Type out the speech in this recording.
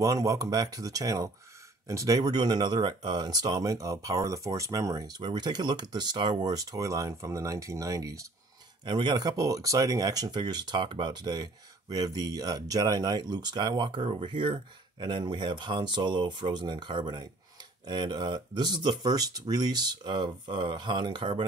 Everyone, welcome back to the channel. And today we're doing another installment of Power of the Force Memories, where we take a look at the Star Wars toy line from the 1990s. And we got a couple exciting action figures to talk about today. We have the Jedi Knight Luke Skywalker over here, and then we have Han Solo frozen in Carbonite. And this is the first release of Han in Carbonite.